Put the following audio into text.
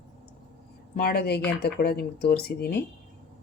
ಮಾಡೋದು ಹೇಗೆ ಅಂತ ಕೂಡ ನಿಮ್ಗೆ ತೋರಿಸಿದ್ದೀನಿ.